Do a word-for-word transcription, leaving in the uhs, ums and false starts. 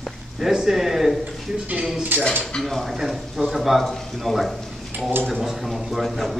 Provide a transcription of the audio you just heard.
There's a few things that, you know, I can talk about, you know, like all the most common flooring that we